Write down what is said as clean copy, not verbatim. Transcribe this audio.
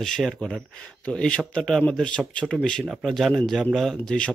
Share করার। তো এই সপ্তাহটা আমাদের সব ছোট মেশিন, আপনারা জানেন যে আমরা যেই